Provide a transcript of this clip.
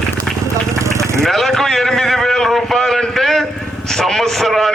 నెలకు 8,000 రూపాయలంటే సంవత్సరానికి.